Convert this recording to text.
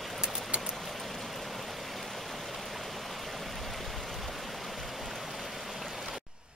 (no speech)